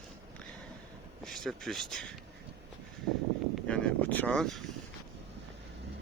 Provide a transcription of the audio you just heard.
İşte pist. Yani uçağın.